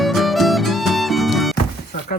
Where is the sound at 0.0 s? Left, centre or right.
Centre.